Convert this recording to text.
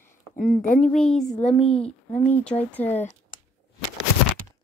And anyways, let me try to.